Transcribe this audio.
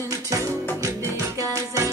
To your big eyes.